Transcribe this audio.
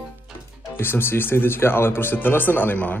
Nejsem si jistý teďka, ale prostě tenhle ten animák.